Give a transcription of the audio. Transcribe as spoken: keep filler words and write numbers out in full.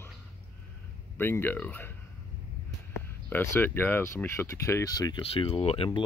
Bingo. That's it, guys. Let me shut the case so you can see the little emblem.